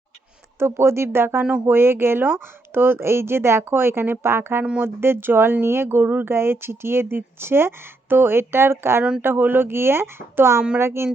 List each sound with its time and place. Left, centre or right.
0.6 s speech: right